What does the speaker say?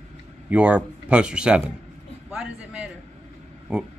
Your poster 7. Why does it matter?